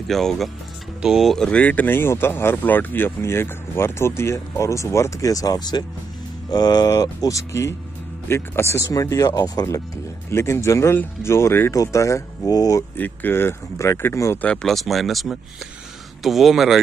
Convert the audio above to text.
क्या होगा। तो रेट नहीं होता, हर प्लॉट की अपनी एक वर्थ होती है और उस वर्थ के हिसाब से उसकी एक असेसमेंट या ऑफर लगती है। लेकिन जनरल जो रेट होता है वो एक ब्रैकेट में होता है, प्लस माइनस में। तो वो मैं राइट।